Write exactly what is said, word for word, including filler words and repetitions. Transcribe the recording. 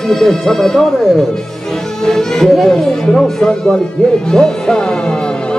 Y chapetones que destrozan cualquier cosa.